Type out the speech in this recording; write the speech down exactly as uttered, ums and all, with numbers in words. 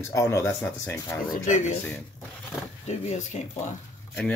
Oh, no, that's not the same kind of It's a roach I've been dubious. seeing. Dubious can't fly. And